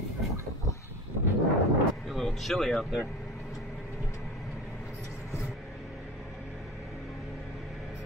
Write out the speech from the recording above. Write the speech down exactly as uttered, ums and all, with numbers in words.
A little chilly out there.